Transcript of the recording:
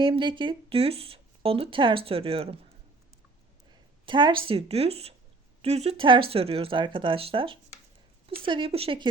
İlmeğimdeki düz, onu ters örüyorum. Tersi düz, düzü ters örüyoruz arkadaşlar. Bu sırayı bu şekilde.